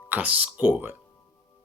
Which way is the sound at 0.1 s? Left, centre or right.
Right.